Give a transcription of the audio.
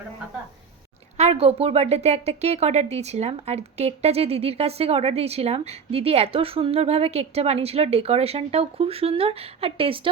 আর গোপুর বার্থডেতে একটা cake order দিয়েছিলাম, আর কেকটা যে দিদির কাছ থেকে অর্ডার দিয়েছিলাম, দিদি এত সুন্দরভাবে কেকটা বানিয়েছিল, ডেকোরেশনটাও খুব সুন্দর আর টেস্টটাও।